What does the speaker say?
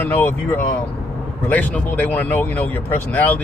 To know if you're relationable. They want to know, your personality.